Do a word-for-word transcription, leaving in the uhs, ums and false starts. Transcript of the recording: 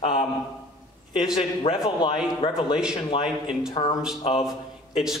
Um, is it revelite, revelation-like in terms of its